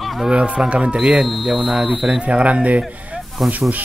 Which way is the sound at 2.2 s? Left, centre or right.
Right.